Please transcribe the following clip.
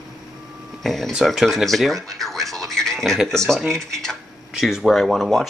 And so I've chosen a video. I'm going to hit the button, choose where I want to watch.